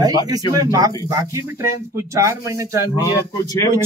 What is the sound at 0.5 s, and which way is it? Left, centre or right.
Speech, centre.